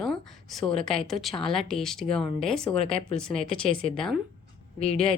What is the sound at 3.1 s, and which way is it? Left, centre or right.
A woman's voice, centre.